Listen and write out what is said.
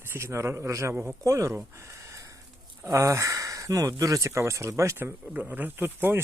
Насичено рожевого кольору. Ну, дуже цікавий сорт. Бачите, тут повністю.